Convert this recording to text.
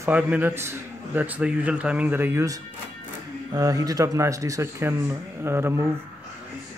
5 minutes, that's the usual timing that I use. Heat it up nicely so it can remove.